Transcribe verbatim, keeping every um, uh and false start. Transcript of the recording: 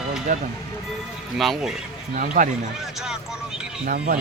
নাম কো? নাম পারি না, নাম পারি।